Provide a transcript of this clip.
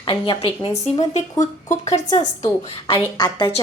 आणि या प्रेग्नेन्सीमध्ये खूप खूप खर्च असतो आणि आताच्या.